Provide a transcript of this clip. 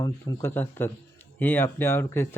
थुंकत असतात. हे आपल्या आरोग्यास.